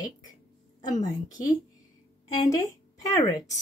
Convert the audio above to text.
A monkey and a parrot.